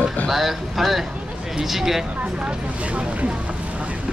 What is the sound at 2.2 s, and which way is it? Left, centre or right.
Speech, right.